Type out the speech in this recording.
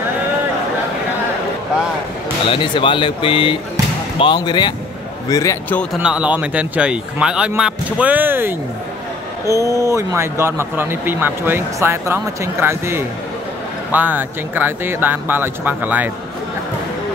បាទ ឥឡូវនេះសេវាលើកពីបងវីរៈ វីរៈចូលថ្នាក់ល្អមែនទែនជ័យខ្មៅឲ្យម៉ាប់ឆ្វេងអូយ my god មកក្រុមនេះពីម៉ាប់ឆ្វេងខ្សែត្រង់មកចេញក្រៅទេបាទចេញក្រៅទេដានបាល់ឲ្យច្បាស់កឡែត។